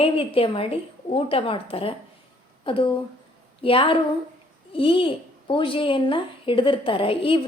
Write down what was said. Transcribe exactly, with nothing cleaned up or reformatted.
ನೈವೇದ್ಯ ಮಾಡಿ ಊಟ ಮಾಡ್ತಾರೆ. ಅದು ಯಾರು ಈ ಪೂಜೆಯನ್ನು ಹಿಡಿದಿರ್ತಾರೆ, ಈ.